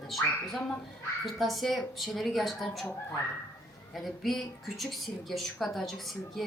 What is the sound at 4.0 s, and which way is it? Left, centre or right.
Speech, centre.